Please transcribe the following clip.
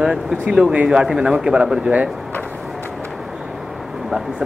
कुछ ही लोग हैं जो आटे में नमक के बराबर जो है, बाकी सब।